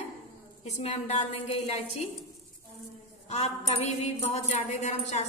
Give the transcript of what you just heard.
इसमें हम डाल देंगे इलायची। आप कभी भी बहुत ज़्यादा गर्म चाशनी।